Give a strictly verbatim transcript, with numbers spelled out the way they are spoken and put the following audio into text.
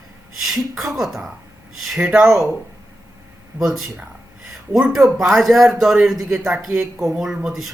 শিক্ষকতা সেটাও বলছি না, উল্টো বাজার দরের দিকে তাকিয়ে কোমলমতি।